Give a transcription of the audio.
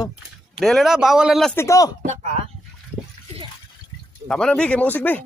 Dili na, bawal ang lastiko. Naka. Tama na, Bi, kay mausik, Bi.